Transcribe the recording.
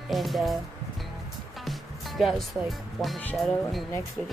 And if you guys like want a shout out in the next video.